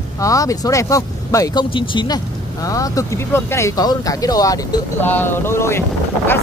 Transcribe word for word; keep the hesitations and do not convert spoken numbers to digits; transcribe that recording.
Đó, biển số đẹp không? bảy không chín chín này. Đó, cực kỳ vip luôn. Cái này có luôn cả cái đồ để tự tự uh, lôi lôi này.